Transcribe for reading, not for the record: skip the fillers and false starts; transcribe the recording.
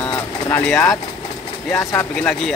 pernah lihat. Ya, saya bikin lagi.